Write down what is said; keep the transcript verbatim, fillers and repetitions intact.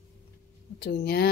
Ujungnya.